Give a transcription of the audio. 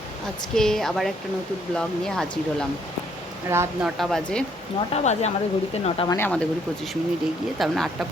আজকে আবার একটা নতুন ব্লগ নিয়ে হাজির হলাম। রাত 9টা বাজে, 9টা বাজে আমাদের ঘড়িতে, 9টা মানে আমাদের ঘড়ি 25 মিনিট এগিয়ে, তার মানে 8টা।